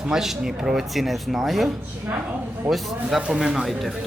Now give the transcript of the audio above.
Смачні, про оці не знаю. Ось запоминайте.